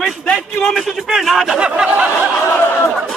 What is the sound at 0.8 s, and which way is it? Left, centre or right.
Speech, centre.